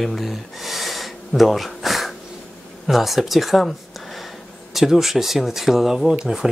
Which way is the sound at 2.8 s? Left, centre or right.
Centre.